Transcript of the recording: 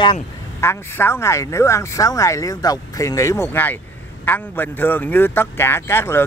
Ăn 6 ngày, nếu ăn 6 ngày liên tục thì nghỉ một ngày. Ăn bình thường như tất cả các loại.